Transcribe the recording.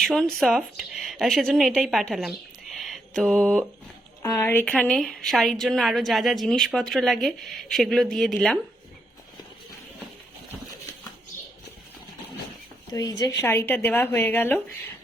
ভীষণ সফট, সেজন্য এটাই পাঠালাম। তো আর এখানে শাড়ির জন্য আরও যা যা জিনিসপত্র লাগে সেগুলো দিয়ে দিলাম। তো এই যে শাড়িটা দেওয়া হয়ে গেল।